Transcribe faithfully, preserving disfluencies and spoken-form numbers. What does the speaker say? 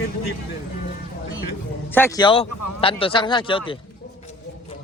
ชาเขียว ตันตัวสั่งชาเขียวติ